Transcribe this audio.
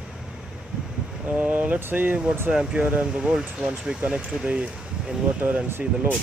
Let's see what's the ampere and the volts once we connect to the inverter and see the load.